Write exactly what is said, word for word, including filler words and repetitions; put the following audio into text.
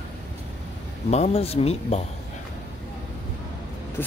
Mama's Meatball. This